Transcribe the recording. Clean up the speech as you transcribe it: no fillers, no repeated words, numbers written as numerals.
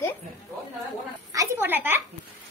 அரிசி போடலாம். இப்ப.